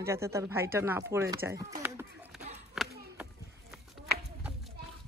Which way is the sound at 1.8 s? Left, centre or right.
Centre.